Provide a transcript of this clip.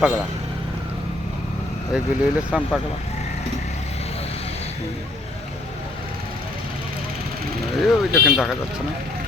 পাগলা, এগুলি হলো চাম্পাকলা। ওই দেখেন দেখা যাচ্ছে না।